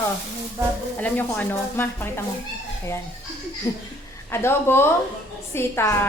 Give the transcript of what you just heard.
Alam niyo kung ano? Ma, pakita mo. Ayan. Adobo, sita.